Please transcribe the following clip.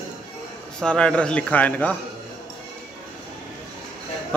सारा एड्रेस लिखा है इनका।